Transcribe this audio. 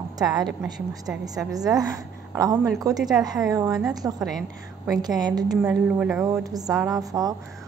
الثعالب ماشي مفترسة بزاف، راهم ال côté تاع الحيوانات الآخرين وين كاين الجمل والعود والزرافه.